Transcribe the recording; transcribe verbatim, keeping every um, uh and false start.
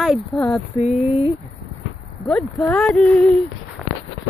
Hi, puppy. Good potty.